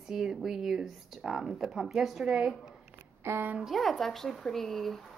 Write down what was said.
See, we used the pump yesterday, and yeah, it's actually pretty.